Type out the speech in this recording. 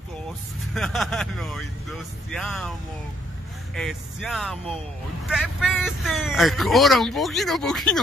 Strano indossiamo e siamo teppisti! Ecco, ora un pochino.